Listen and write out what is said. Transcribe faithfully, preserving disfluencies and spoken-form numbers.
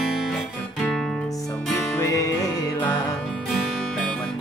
อยากจะปิดสวิตช์เวลา แต่วัน